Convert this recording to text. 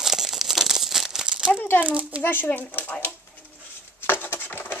I haven't done Reshiram in a while.